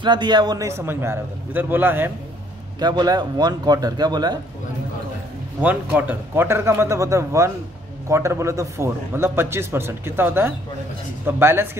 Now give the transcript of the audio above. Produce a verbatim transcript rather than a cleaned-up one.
कितना दिया है वो नहीं समझ में आ रहा है। उधर उधर बोला है, क्या बोला है? One quarter. क्या बोला है? One quarter. Quarter का मतलब होता है, वन क्वार्टर बोले तो फोर, मतलब पच्चीस परसेंट। कितना होता है? तो बैलेंस।